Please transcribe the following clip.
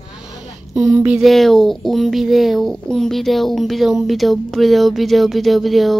Un video, un video, un video, un video, un video, video, video, video, video.